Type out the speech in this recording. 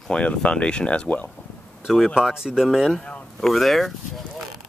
Point of the foundation as well. So we epoxied them in over there.